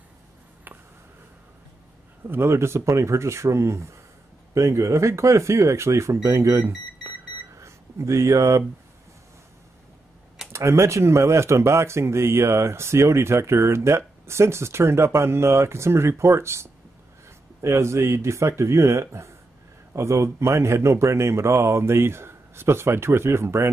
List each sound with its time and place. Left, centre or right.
2.2 s speech: right
7.5 s a sound: right
10.5 s speech: right